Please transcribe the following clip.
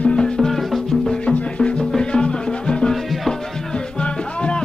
Ahora.